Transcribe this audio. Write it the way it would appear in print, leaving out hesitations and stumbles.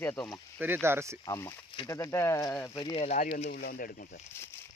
ஏற்றுவோம்மா. பெரிய அரசு. ஆமாம், கிட்டத்தட்ட பெரிய லாரி வந்து உள்ளே வந்து எடுக்கும் சார்.